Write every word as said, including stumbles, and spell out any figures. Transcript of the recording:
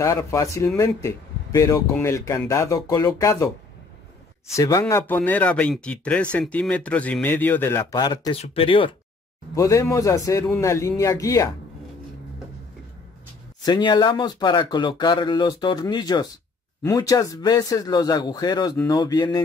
Fácilmente, pero con el candado colocado. Se van a poner a veintitrés centímetros y medio de la parte superior. Podemos hacer una línea guía. Señalamos para colocar los tornillos. Muchas veces los agujeros no vienen.